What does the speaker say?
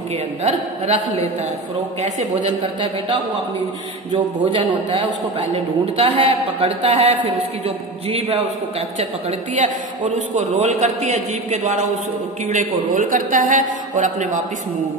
के अंदर रख लेता है। फ्रॉग कैसे भोजन करता है बेटा? वो अपनी जो भोजन होता है उसको पहले ढूंढता है, पकड़ता है, फिर उसकी जो जीभ है उसको कैप्चर पकड़ती है और उसको रोल करती है, जीभ के द्वारा उस कीड़े को रोल करता है और अपने वापस मुंह।